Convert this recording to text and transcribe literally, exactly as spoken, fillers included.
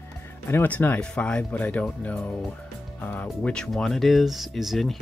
I know it's an i five, but I don't know uh, which one it is, is in here.